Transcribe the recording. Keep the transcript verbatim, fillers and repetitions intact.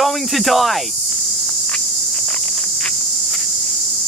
Going to die.